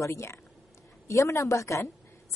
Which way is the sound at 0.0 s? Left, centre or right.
Left.